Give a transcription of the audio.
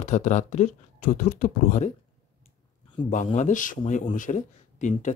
অর্থাৎ রাত্রির চতুর্থ প্রহরে বাংলাদেশ সময় অনুসারে 3টা।